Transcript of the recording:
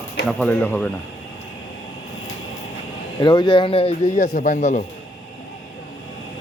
না ফালাইলে হবে না। এটা ওই যে এখানে এই যে ইয়ে আছে বান্দালো।